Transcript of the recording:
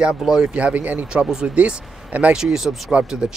Down below if you're having any troubles with this, and make sure you subscribe to the